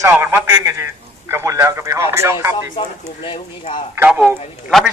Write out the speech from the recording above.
เช้ากันว่าตื่นกันทีกระบุญแล้วก็ไปห้องพี่น้องครับอีก ซ่อมกลุ่มเลยพรุ่งนี้เช้า ครับผมรับผิด